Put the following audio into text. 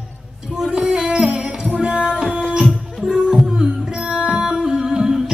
ทุเรศทุรัง รุ่มรำ